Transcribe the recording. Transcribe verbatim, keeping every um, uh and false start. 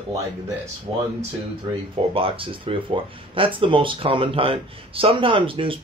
Like this. One, two, three, four boxes, three or four. That's the most common time. Sometimes newspapers.